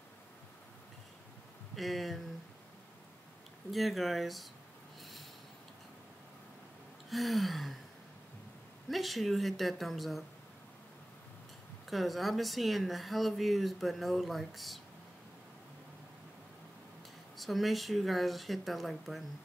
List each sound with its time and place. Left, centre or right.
1.8 s speech: centre
3.7 s speech: centre
7.1 s speech: centre
8.8 s speech: centre
11.9 s speech: centre
17.4 s speech: centre